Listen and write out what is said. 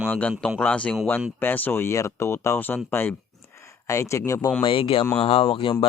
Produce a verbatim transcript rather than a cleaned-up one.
Mga gantong klaseng one peso year two thousand five. Ay check nyo pong maigi ang mga hawak yung.